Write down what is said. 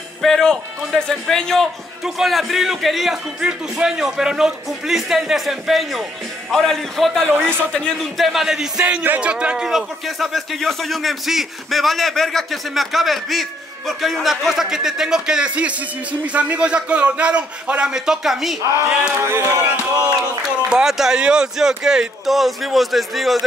Pero con desempeño, tú con la Trilu querías cumplir tu sueño, pero no cumpliste el desempeño. Ahora Lil J lo hizo teniendo un tema de diseño. De hecho, tranquilo, porque sabes que yo soy un MC. Me vale verga que se me acabe el beat. Porque hay una cosa que te tengo que decir. Si mis amigos ya coronaron, ahora me toca a mí. Batallón, sí, ok. Todos fuimos testigos de